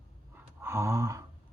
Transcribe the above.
아.